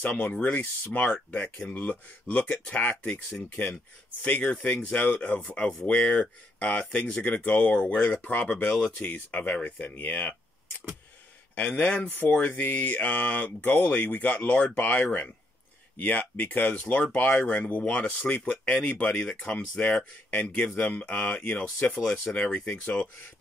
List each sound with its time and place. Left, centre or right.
0.0 s speech: left
1.9 s speech: left
4.2 s speech: left
8.1 s speech: left
11.5 s speech: left